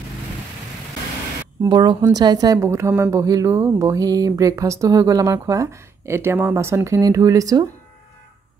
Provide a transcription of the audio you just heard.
বৰষুণ চাই চাই বহুত সময় বহিলোঁ, বহি ব্ৰেকফাষ্টো হৈ গ'ল আমাৰ খোৱা। এতিয়া মই বাচনখিনি ধুই লৈছোঁ।